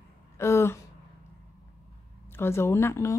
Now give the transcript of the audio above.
Có dấu nặng nữa.